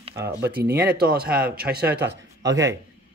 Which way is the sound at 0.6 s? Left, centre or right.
Right.